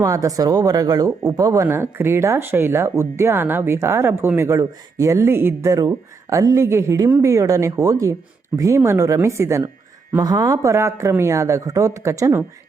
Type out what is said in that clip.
ವಾದ ಸರೋವರಗಳು, ಉಪವನ, ಕ್ರೀಡಾಶೈಲ, ಉದ್ಯಾನ, ವಿಹಾರ ಭೂಮಿಗಳು ಎಲ್ಲಿ ಇದ್ದರೂ ಅಲ್ಲಿಗೆ ಹಿಡಿಂಬಿಯೊಡನೆ ಹೋಗಿ ಭೀಮನು ರಮಿಸಿದನು. ಮಹಾಪರಾಕ್ರಮಿಯಾದ ಘಟೋತ್ಕಚನು.